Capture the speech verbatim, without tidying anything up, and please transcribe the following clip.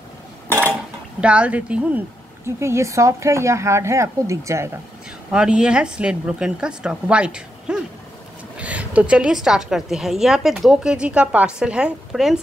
डाल देती हूँ क्योंकि ये सॉफ्ट है या हार्ड है आपको दिख जाएगा। और ये है स्लेट ब्रोकन का स्टॉक वाइट। तो चलिए स्टार्ट करते हैं। यहाँ पे दो केजी का पार्सल है फ्रेंड्स।